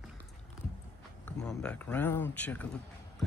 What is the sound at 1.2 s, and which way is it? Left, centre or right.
Speech, centre.